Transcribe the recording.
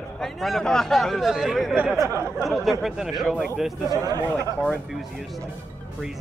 A friend of ours is hosting. It's a little different than a show like this. This one's more like car enthusiasts, like crazy.